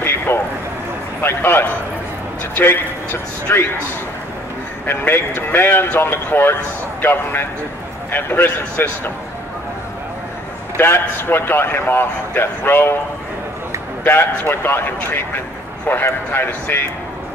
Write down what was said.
People like us to take to the streets and make demands on the courts, government, and prison system. That's what got him off death row. That's what got him treatment for hepatitis C.